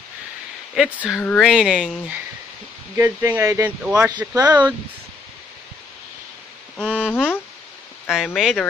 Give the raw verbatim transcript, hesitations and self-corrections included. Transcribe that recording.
It's raining. Good thing I didn't wash the clothes. Mm-hmm. I made the